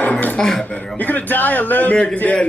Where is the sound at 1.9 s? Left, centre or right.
Left.